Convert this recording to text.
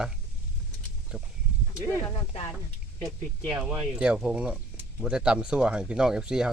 เกลือกับน้ำตาลน่ะ เฮ็ดพริกแจ่วมาอยู่ แจ่วพงเนาะ บ่ได้ตำซั่วให้พี่น้อง FC เฮา